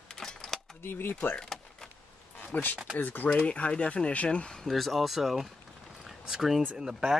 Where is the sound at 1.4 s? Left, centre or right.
Centre.